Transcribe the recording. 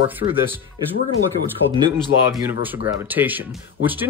Work through this is we're going to look at what's called Newton's law of universal gravitation, which didn't